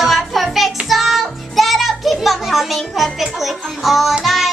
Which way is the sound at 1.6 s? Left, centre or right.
Centre.